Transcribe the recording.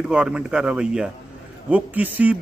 Government का रवैया है। वो किसी।